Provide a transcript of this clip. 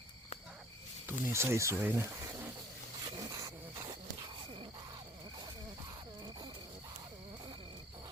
ตัวนี้ใส่สวยนะ